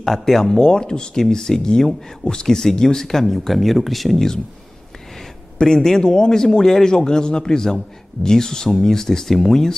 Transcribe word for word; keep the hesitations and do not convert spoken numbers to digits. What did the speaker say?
Até a morte os que me seguiam, os que seguiam esse caminho, o caminho era o cristianismo, prendendo homens e mulheres, jogando-os na prisão. Disso são minhas testemunhas.